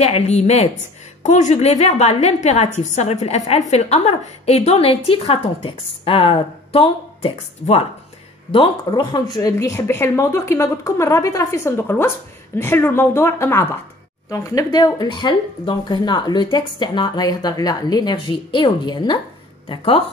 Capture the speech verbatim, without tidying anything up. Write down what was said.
تعليمات. Conjugue les verbes à l'impératif. صرف الأفعال في الأمر et donne un titre à ton texte. À ton texte. Voilà. Donc نروحوا، اللي يحب يحل الموضوع كما قلت لكم الرابط راه في صندوق الوصف، نحلوا الموضوع مع بعض. Donc نبداو الحل. Donc هنا le texte تاعنا راه يهضر على l'énergie éolienne, d'accord.